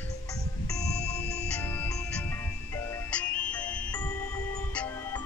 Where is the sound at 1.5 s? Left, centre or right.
Centre.